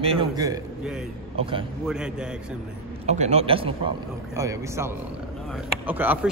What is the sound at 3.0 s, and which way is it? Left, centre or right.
A man's voice, right.